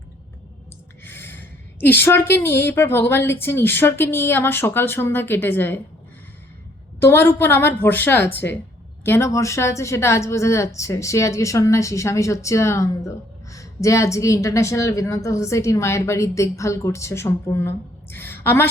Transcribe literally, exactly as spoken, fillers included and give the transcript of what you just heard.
ঈশ্বরকে নিয়ে এরপর ভগবান লিখছেন, ঈশ্বরকে নিয়ে আমার সকাল সন্ধ্যা কেটে যায়। তোমার উপর আমার ভরসা আছে। কেন ভরসা আছে সেটা আজ বোঝা যাচ্ছে। সে আজকে সন্ন্যাসী স্বামী সচ্চিদানন্দ, যে আজকে ইন্টারন্যাশনাল বেদান্ত সোসাইটির মায়ের বাড়ির দেখভাল করছে সম্পূর্ণ। আমার।